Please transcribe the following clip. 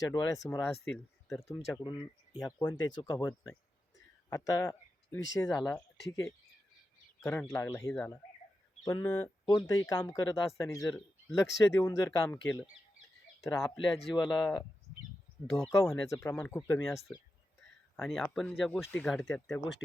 डोळ्यासमोर असतील तर तुमच्याकडून ह्या कोणत्याही चुका होत नाही. आता विषय झाला, ठीक आहे, करंट लागला, हे झाला, पण कोणतंही काम करत असताना जर लक्ष देऊन जर काम केलं तर आपल्या जीवाला धोका होण्याचं प्रमाण खूप कमी असतं आणि आपण ज्या गोष्टी घडतात त्या गोष्टी.